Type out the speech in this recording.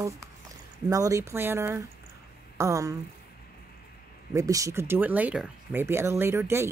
Melody Planner. Maybe she could do it later. Maybe at a later date.